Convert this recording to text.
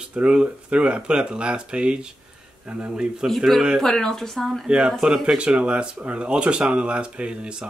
Through it, I put it at the last page, and then when he flipped through it, put an ultrasound. Yeah, put a picture in the last, or the ultrasound on the last page, and he saw.